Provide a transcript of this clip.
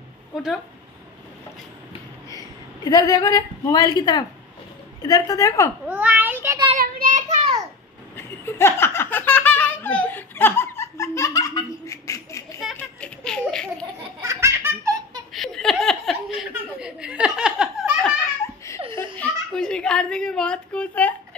उठो, इधर देखो रे मोबाइल की तरफ, इधर तो देखो, मोबाइल की तरफ देखो। खुशी कार्तिक भी बहुत खुश है।